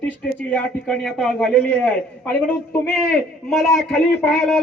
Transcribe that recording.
प्रतिष्ठेची या ठिकाणी आता झालेली आहे आणि म्हणून तुम्ही मला खाली पाहायला.